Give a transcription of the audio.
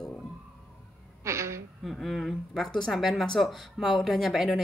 Waktu sampean masuk mau udah nyampe Indonesia.